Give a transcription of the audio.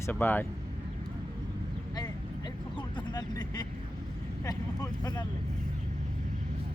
ສະບາຍ. ไอ้ผู้ตัวนั้นดิ ไอ้ผู้ตัวนั้นเลย.